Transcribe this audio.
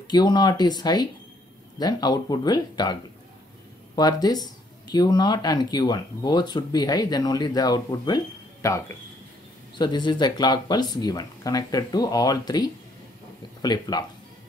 Q0 is high, then output will toggle. For this, Q0 and Q1 both should be high, then only the output will toggle. So this is the clock pulse given, connected to all three flip-flop.